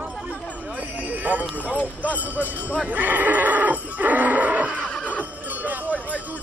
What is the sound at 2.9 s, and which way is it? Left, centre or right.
Neigh, right.